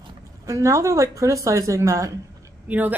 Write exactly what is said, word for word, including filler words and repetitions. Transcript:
And now they're like criticizing that, you know, the